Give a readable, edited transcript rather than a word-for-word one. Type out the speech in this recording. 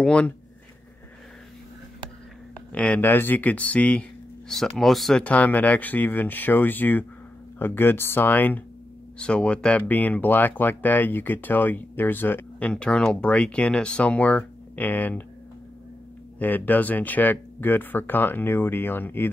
One. And as you could see, most of the time it actually even shows you a good sign. So with that being black like that, you could tell there's an internal break in it somewhere, and it doesn't check good for continuity on either.